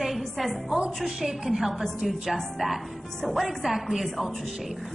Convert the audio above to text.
Who says UltraShape can help us do just that. So what exactly is UltraShape?